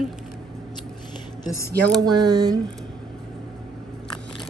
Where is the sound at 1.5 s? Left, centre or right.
Centre.